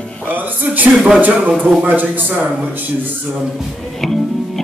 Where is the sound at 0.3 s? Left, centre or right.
Right.